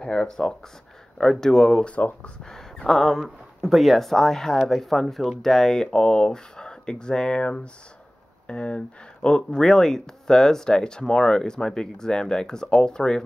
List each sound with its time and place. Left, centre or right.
0.0 s speech: centre
1.9 s speech: left
2.4 s a sound: centre
2.9 s speech: centre